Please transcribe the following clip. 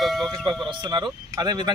లోకేష్ బాబు గారు వస్తున్నారు. అదేవిధంగా.